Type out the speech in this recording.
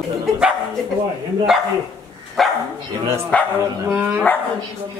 अब हेमराजजी। हेमराज।